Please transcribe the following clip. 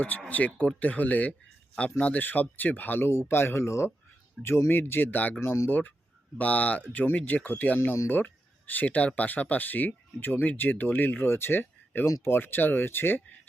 Check করতে হলে আপনাদের সবচেয়ে ভালো উপায় হলো জমির যে দাগ নম্বর বা জমির যে খতিয়ান নম্বর, সেটার পাশাপাশি জমির যে দলিল রয়েছে এবং পর্চা রয়েছে।